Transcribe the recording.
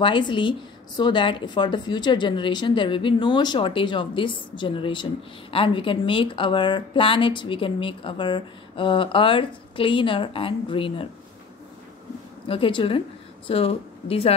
Wisely, so that for the future generation there will be no shortage of this generation, and we can make our planet, we can make our earth cleaner and greener. Okay children, so these are